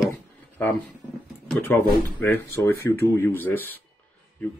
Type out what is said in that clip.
Got 12 volt there, so if you do use this, you